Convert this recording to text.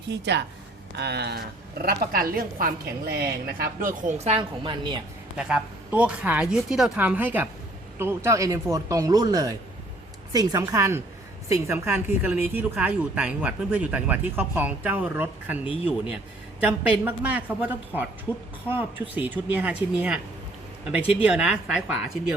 ที่จะ รับประกันเรื่องความแข็งแรงนะครับ ด้วยโครงสร้างของมันเนี่ยนะครับ ตัวขายึดที่เราทำให้กับตัวเจ้า NM4 ตรงรุ่นเลย สิ่งสำคัญคือกรณีที่ลูกค้าอยู่ต่างจังหวัดเพื่อนๆอยู่ต่างจังหวัดที่ครอบครองเจ้ารถคันนี้อยู่เนี่ยจำเป็นมากๆครับว่าต้องถอดชุดครอบชุดสีชุดนี้ฮะชิ้นนี้ฮะ มันเป็นชิ้นเดียวนะ ซ้ายขวาชิ้นเดียว.